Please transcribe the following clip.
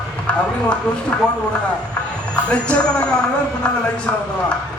அப்படின்னு ஒரு ட்விஸ்ட் போட்டு விடுங்க. லட்சக்கணக்கான பேர் பின்னால லைக்ஸ்ல வந்துடுவான்.